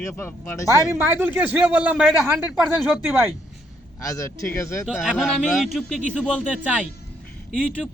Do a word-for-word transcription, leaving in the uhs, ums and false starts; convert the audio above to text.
ভাই আমি মাইদুলকে শুয়ে বললাম ভাই, এটা হান্ড্রেড পার্সেন্ট সত্যি ভাই। আচ্ছা ঠিক আছে। তাহলে তো এখন আমি আমরা- ইউটিউবকে কিছু বলতে চাই। ইউটিউব।